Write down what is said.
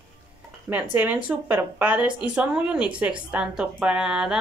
Vean, se ven súper padres y son muy unisex, tanto para